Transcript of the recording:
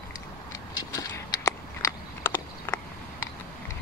(no speech)